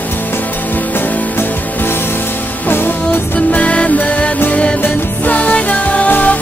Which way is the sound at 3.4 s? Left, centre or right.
Left.